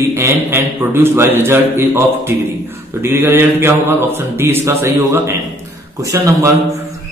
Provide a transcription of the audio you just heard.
N and produced by result of degree. तो degree का result क्या होगा? ऑप्शन डी इसका सही होगा, N. Question number